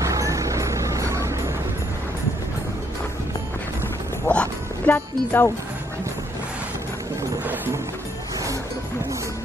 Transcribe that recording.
Boah, glatt wie Sau.